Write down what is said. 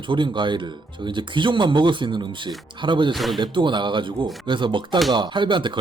조린 과일을 저거 이제 귀족만 먹을 수 있는 음식, 할아버지 저걸 냅두고 나가가지고 그래서 먹다가 할배한테.